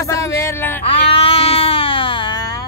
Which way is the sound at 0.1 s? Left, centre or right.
Centre.